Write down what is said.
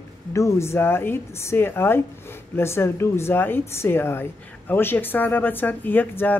دوو زائید سێ i لەسەر دوو زائید سێ i. ئەوەش یەکسانە بە چەند؟ یەک جار.